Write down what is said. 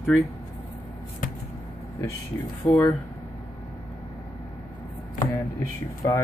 3, issue 4, and issue 5.